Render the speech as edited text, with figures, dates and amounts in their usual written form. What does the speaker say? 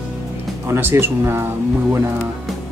Aún así es una muy buena.